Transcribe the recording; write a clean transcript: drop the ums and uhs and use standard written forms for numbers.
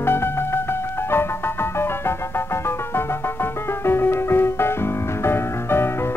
(no speech)